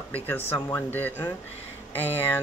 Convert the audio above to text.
Because someone didn't. And